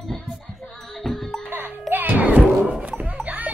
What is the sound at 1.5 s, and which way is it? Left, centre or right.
Music, right.